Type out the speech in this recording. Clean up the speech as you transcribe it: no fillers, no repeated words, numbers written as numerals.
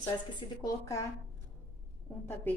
Só esqueci de colocar um tapete.